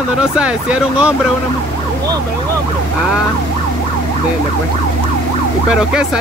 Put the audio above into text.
No sabe si era un hombre o una mujer. Un hombre, un hombre. Ah, dele pues. ¿Y pero qué?